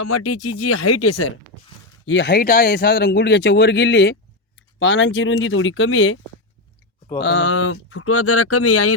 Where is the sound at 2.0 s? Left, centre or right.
Left.